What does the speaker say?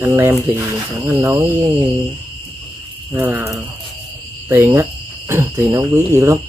Anh em thì sẵn anh nói là tiền á thì nó quý dữ lắm.